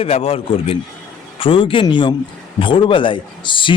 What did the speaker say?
ব্যবহার করবেন? প্রয়োগের নিয়ম: ভোরবেলায়।